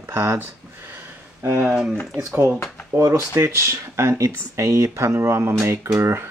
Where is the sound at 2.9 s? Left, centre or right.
Right.